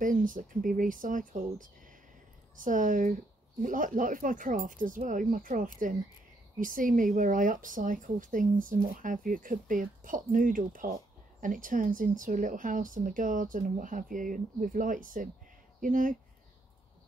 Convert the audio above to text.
Bins that can be recycled. So like with my craft as well, in my crafting, you see me where I upcycle things and what have you. It could be a pot noodle pot and it turns into a little house and a garden and what have you, and with lights in, you know.